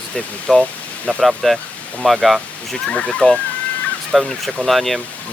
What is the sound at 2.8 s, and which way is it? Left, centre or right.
Speech, centre.